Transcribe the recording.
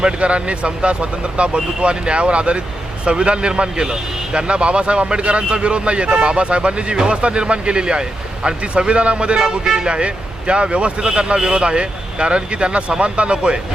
आंबेडकरांनी समता, स्वतंत्रता, बंधुत्व आणि न्यायावर आधारित संविधान निर्माण केलं. त्यांना बाबासाहेब आंबेडकरांचा विरोध नाही आहे, तर बाबासाहेबांनी जी व्यवस्था निर्माण केलेली आहे आणि ती संविधानामध्ये लागू केलेली आहे, त्या व्यवस्थेचा त्यांना विरोध आहे, कारण की त्यांना समानता नको आहे.